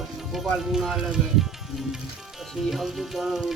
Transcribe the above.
ગોપાલ ગુણા અલગ, પછી અવધૂત.